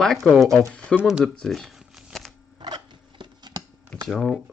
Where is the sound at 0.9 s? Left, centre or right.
Centre.